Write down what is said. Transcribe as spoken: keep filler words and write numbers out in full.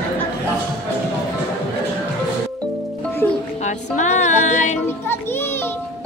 Oh, smile.